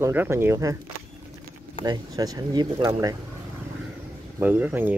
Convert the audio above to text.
Con rất là nhiều ha. Đây, so sánh với bút lông đây, bự rất là nhiều.